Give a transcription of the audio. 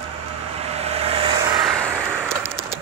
(no speech)